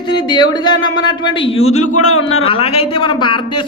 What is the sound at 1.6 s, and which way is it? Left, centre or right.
Speech, left.